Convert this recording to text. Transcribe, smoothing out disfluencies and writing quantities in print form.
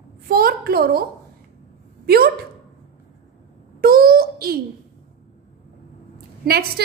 4 chloro but 2 ene. Next.